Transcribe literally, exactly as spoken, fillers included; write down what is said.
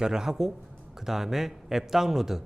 하고 그 다음에 앱 다운로드.